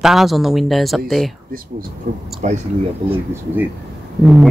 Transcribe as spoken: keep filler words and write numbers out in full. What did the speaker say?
Stars on the windows up there. These, This was basically, I believe this was it. Mm.